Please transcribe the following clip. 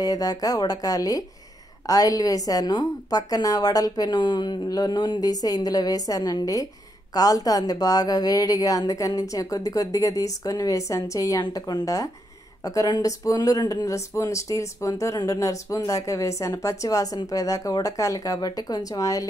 అయ్యేదాకా ఉడకాలి. ఆయిల్ వేసాను. పక్కన వడల పెనంలో నూనె తీసి ఇందులో వేసానండి. కాలుతుంది బాగా వేడిగా, అందుకని కొద్ది కొద్దిగా తీసుకొని వేసాను, చెయ్యి అంటకుండా. ఒక 2 స్పూన్లు, 2.5 స్పూన్ స్టీల్ స్పూన్తో 2.5 స్పూన్ దాకా వేసాను. పచ్చి వాసన పోయేదాకా ఉడకాలి కాబట్టి కొంచెం ఆయిల్.